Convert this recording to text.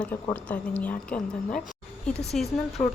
ಕೊಡ್ತಾಯಿದ್ದೀನಿ. ಯಾಕೆ ಅಂತಂದರೆ ಇದು ಸೀಸ್ನಲ್ ಫ್ರೂಟ್.